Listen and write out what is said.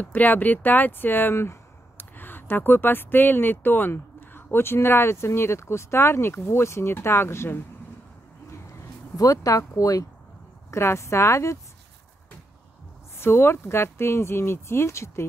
Приобретать такой пастельный тон. Очень нравится мне этот кустарник в осени также. Вот такой красавец. Сорт гортензии метельчатой.